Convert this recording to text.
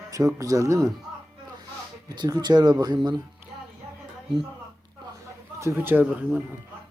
Çok güzel değil mi? Bir türkü çağır bakayım bana. Hı? Bir türkü çağır bakayım bana.